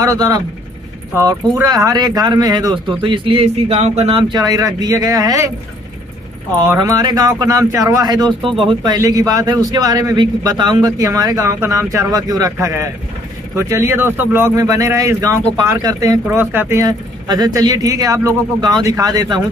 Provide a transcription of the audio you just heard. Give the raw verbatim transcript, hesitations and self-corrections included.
चारों तरफ और पूरा हर एक घर में है दोस्तों। तो इसलिए इसी गांव का नाम चराई रख दिया गया है। और हमारे गांव का नाम चरवा है दोस्तों, बहुत पहले की बात है, उसके बारे में भी बताऊंगा कि हमारे गांव का नाम चरवा क्यों रखा गया है। तो चलिए दोस्तों ब्लॉग में बने रहे, इस गांव को पार करते हैं, क्रॉस करते हैं। अच्छा चलिए ठीक है, आप लोगों को गांव दिखा देता हूं।